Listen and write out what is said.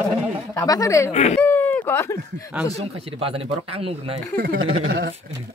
Bathak de. Ko. Ang sung khaisiri bazarni borok tang nugrwnai.